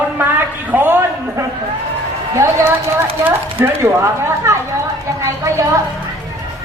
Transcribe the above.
คนมากี่คน เยอะเยอะเยอะเยอะ เยอะอยู่ฮะ เยอะค่ะเยอะยังไงก็เยอะ